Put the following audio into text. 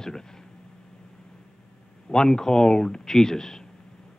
Nazareth, one called Jesus.